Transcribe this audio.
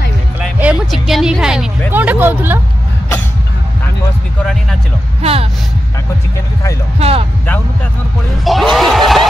ଏ ମୁଁ ଚିକେନ ହିଁ ଖାଏନି। କଣଟେ କହୁଥିଲ? ତାଙ୍କ ସ୍ପିକର ଆଣି ନାଚିଲ। ହଁ। ତାଙ୍କ ଚିକେନ ବି ଖାଇଲ। ହଁ। ଯାଉନୁ ତା ସାଙ୍ଗରେ ପଳେଇ।